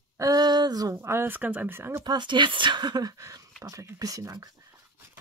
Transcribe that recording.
So, alles ganz ein bisschen angepasst jetzt. War vielleicht ein bisschen lang.